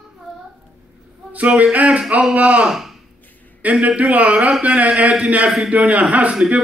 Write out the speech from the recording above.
So we ask Allah in the dua, Rabbana atina fi dunya hasana, give